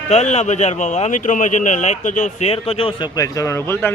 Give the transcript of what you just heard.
તલના બજાર ભાવ. આ મિત્રો, ચેનલ લાઈક કરજો, શેર કરજો, સબસ્ક્રાઈબ કરવાનું ભૂલતા.